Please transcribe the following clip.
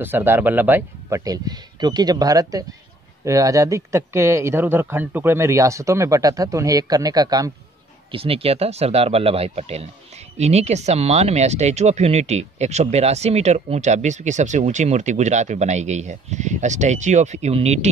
तो सरदार वल्लभ भाई पटेल। क्योंकि जब भारत आज़ादी तक के इधर उधर खंड टुकड़े में रियासतों में बटा था तो उन्हें एक करने का काम किसने किया था? सरदार वल्लभ भाई पटेल ने। इन्हीं के सम्मान में statue of unity 182 metre ऊंचा विश्व की सबसे ऊंची मूर्ति गुजरात में बनाई गई है। Statue of unity.